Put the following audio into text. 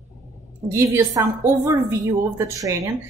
Give you some overview of the training.